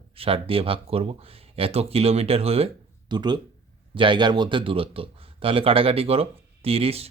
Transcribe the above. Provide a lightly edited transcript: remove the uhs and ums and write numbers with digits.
60 দিয়ে ভাগ করব। এত কিলোমিটার হবে দুটো জায়গার মধ্যে দূরত্ব। তাহলে কাটাকাটি করো, 30।